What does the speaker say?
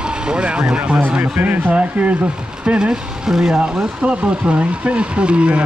Four down. Flag on the paint pack. Here's the finish for the Atlas. Still up both running. Finish for the